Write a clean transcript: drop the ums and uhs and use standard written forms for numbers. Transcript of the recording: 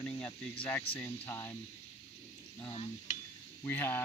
At the exact same time. We have.